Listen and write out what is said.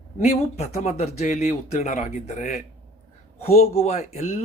ನೀವು ಪ್ರಥಮ ದರ್ಜೆಯಲ್ಲಿ ಉತ್ತೀರ್ಣರಾಗಿದ್ದರೆ ಹೋಗುವ ಎಲ್ಲ.